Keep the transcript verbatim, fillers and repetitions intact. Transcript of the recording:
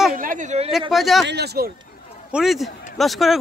টেকপাজা Farid লস্করের।